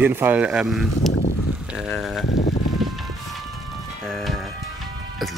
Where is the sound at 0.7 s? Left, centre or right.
Centre.